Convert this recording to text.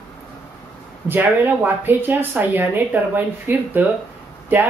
ज्यावेळेला वाफेच्या साह्याने टर्बाईन फिरतं त्या.